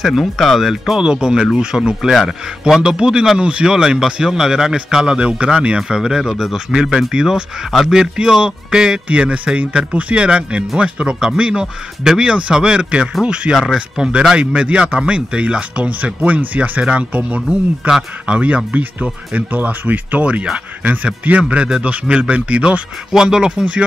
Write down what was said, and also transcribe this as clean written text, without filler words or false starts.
Nunca del todo con el uso nuclear. Cuando Putin anunció la invasión a gran escala de Ucrania en febrero de 2022, advirtió que quienes se interpusieran en nuestro camino debían saber que Rusia responderá inmediatamente y las consecuencias serán como nunca habían visto en toda su historia. En septiembre de 2022, cuando los funcionarios